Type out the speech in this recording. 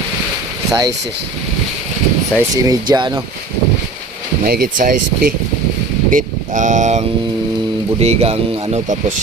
Size media ano. Mahigit size P. Pit ang budiga ang ano, tapos.